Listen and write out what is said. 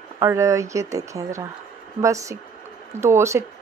और ये देखें ज़रा, बस 2 से।